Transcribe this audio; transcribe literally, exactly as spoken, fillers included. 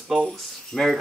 Folks. Merry